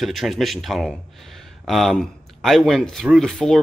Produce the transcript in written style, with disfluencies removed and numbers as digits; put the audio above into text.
To the transmission tunnel. I went through the